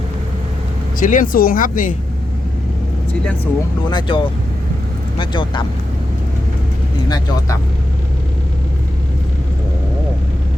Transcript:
ซีเรียนสูงครับนี่ ซีเรียนสูงดูหน้าจอ หน้าจอต่ำ นี่หน้าจอต่ำ โอ้